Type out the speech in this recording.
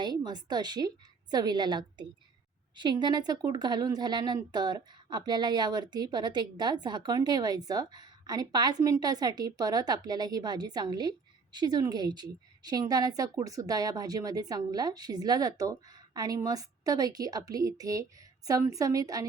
मस्त अशी चवीला लागते. शेंगदाण्याचं कूट घालून झाल्यानंतर आपल्याला यावरती परत एकदा झाकण ठेवायचं आणि 5 मिनटासाठी परत आपल्याला ही भाजी चांगली शिजून घ्यायची. शेंगदाण्याचा कूटसुद्धा या भाजीमध्ये चांगला शिजला जातो आणि मस्तपैकी आपली इथे चमचमीत आणि.